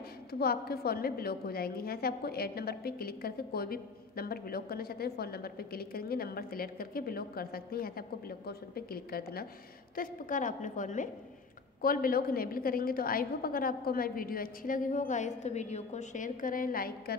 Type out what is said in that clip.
तो वो आपके फ़ोन में ब्लॉक हो जाएंगे। यहाँ से आपको ऐड नंबर पे क्लिक करके कोई भी नंबर ब्लॉक करना चाहते हैं फ़ोन नंबर पे क्लिक करेंगे, नंबर सेलेक्ट करके ब्लॉक कर सकते हैं। यहाँ से आपको ब्लॉक के ऑप्शन पे क्लिक कर देना। तो इस प्रकार अपने फ़ोन में call block enable करेंगे। तो I hope अगर आपको हमारी वीडियो अच्छी लगी हो गाइस तो वीडियो को शेयर करें, लाइक करें।